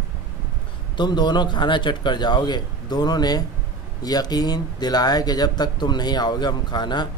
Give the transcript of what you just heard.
तुम दोनों खाना चट कर जाओगे। दोनों ने यकीन दिलाया कि जब तक तुम नहीं आओगे हम खाना।